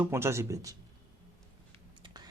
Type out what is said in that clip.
85 page.